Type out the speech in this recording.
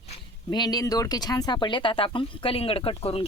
भेंडीन दोडके छान सापडलेत. आता आपण कलिंगड कट करून.